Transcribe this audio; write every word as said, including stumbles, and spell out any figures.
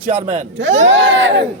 Chairman.